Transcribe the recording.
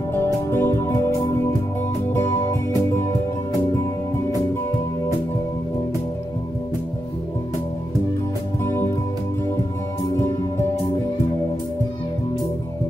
(no speech)